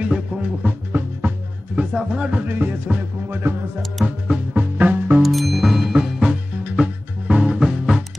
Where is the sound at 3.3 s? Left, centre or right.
Right.